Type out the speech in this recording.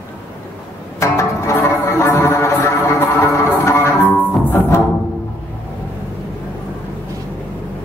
(no speech)